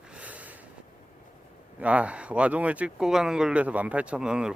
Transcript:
아, 와동을 찍고 가는 걸로 해서 18,000원으로.